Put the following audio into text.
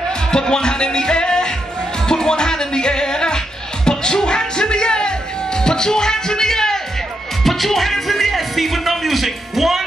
Put one hand in the air. Put one hand in the air. Put two hands in the air. Put two hands in the air. Put two hands in the air. Steve with no music. One.